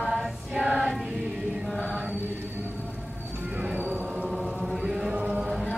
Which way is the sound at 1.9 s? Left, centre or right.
Centre.